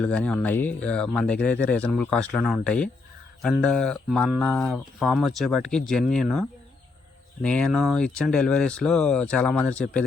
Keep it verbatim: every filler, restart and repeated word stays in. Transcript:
కానీ ఉన్నాయి. మన దగ్గర అయితే రీజనబుల్ కాస్ట్లోనే ఉంటాయి. అండ్ మన ఫామ్ వచ్చేపాటికి జెన్యున్. నేను ఇచ్చిన డెలివరీస్లో చాలామంది చెప్పేది.